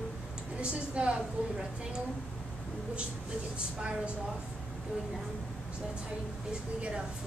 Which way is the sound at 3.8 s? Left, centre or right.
Right.